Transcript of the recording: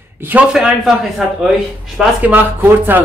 Ich hoffe einfach, es hat euch Spaß gemacht, kurz auch.